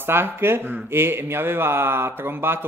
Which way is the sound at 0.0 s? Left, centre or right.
Right.